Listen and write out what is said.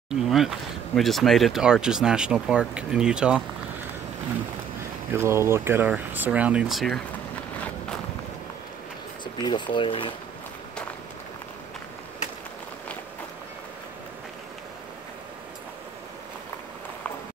All right, we just made it to Arches National Park in Utah. Get a little look at our surroundings here. It's a beautiful area.